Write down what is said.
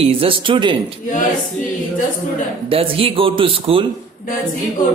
Is a student. Yes, he is a student. Does he go to school? Does he go